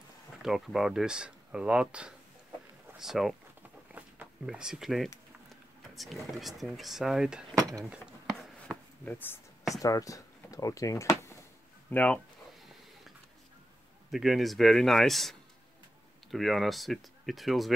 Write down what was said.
We've talked about this a lot. So basically, let's keep this thing aside and let's start talking. Now, the gun is very nice. To be honest, it feels